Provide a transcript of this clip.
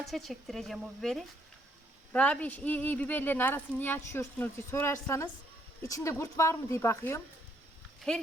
Salça çektireceğim o biberi. Rabiş iyi iyi biberlerin arasını niye açıyorsunuz diye sorarsanız içinde kurt var mı diye bakıyorum. Her